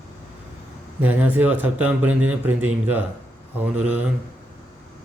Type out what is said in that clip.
네, 안녕하세요. 잡다한 브랜드의 브랜드입니다. 오늘은